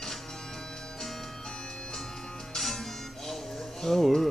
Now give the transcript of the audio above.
Hour.